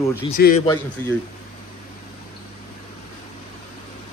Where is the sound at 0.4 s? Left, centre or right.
Left.